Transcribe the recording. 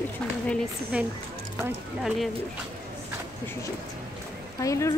Üçüncü velisi ben. Ay, ilerleyemiyorum. Düşecektim. Hayırlı.